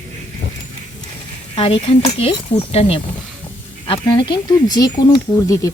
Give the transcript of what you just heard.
আর এখান থেকে পুরটা নেব। আপনারা কিন্তু যে কোনো পুর দিতে।